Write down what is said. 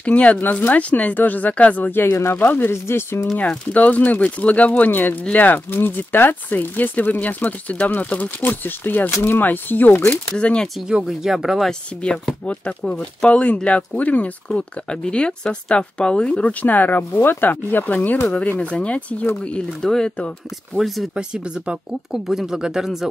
Неоднозначная. Тоже заказывала я ее на Wildberries. Здесь у меня должны быть благовония для медитации. Если вы меня смотрите давно, то вы в курсе, что я занимаюсь йогой. Для занятий йогой я брала себе вот такой вот полынь для окуривания, скрутка оберег, состав полынь, ручная работа. И я планирую во время занятий йогой или до этого использовать. Спасибо за покупку. Будем благодарны за